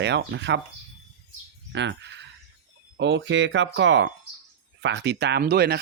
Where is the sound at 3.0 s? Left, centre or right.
Right.